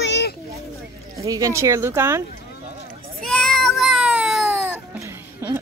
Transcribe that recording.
Are you going to cheer Luke on? Sarah!